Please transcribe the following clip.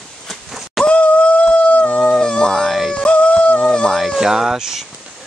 Oh my gosh.